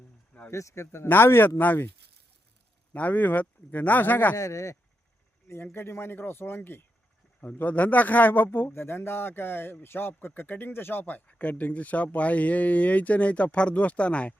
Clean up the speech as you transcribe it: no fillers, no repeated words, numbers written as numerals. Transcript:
तेच करताना. नावी आहेत, नावी नावी होत. ते नाव सांगा. नाही रे. व्यंकटी माणिकराव सोळंकी. तो धंदा काय बापू? धंदा काय, शॉप, कटिंगचं शॉप आहे. कटिंगचं शॉप आहे. हे यायचं नाही तर फार दोस्ताना आहे.